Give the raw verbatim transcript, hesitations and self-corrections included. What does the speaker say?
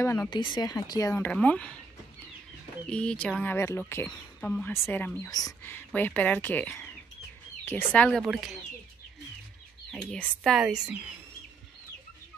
Noticias aquí a don Ramón. Y ya van a ver lo que vamos a hacer, amigos. Voy a esperar que, que salga porque ahí está, dicen.